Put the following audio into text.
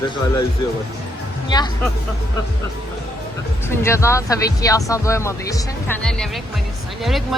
Hala yüzüyor bak. Ya. Tunca da tabii ki asla doymadığı için kendine levrek Manisa. Levrek.